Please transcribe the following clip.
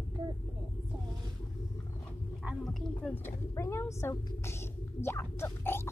Dirt in it, so I'm looking through the dirt right now, so yeah.